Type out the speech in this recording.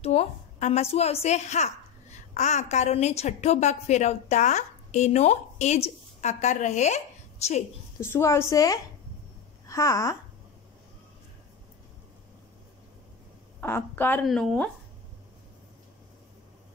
તો આમાં શું આવશે? હા, આ આકારોને છઠ્ઠો ભાગ ફેરવતા એનો એ જ આકાર રહે છે. તો શું આવશે? હા, આકારનો.